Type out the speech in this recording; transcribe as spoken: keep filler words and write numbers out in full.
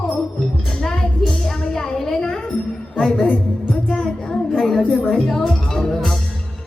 ได้ทีเอาใหญ่เลยนะ ให้ไหม โอ้จ้าจ้า ให้แล้วใช่ไหม เอาแล้วครับ